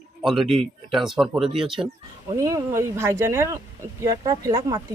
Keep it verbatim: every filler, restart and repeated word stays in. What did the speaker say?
Already transfer করে দিয়েছেন। উনি ওই ভাইজানের কি একটা ফ্ল্যাগ মারতে।